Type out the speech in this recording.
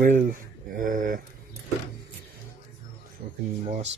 Will fucking wasp.